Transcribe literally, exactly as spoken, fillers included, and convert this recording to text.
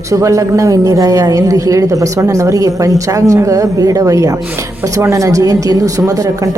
ಶುಭಲಗ್ನವೆನ್ನಿರಯ್ಯ ಎಂದು ಹೇಳಿದ ಬಸವಣ್ಣನವರಿಗೆ ಪಂಚಾಂಗ ಬೇಡವಯ್ಯ. ಬಸವಣ್ಣನ ಜಯಂತಿಯಂದು ಸುಮಧುರ ಕಂಠ.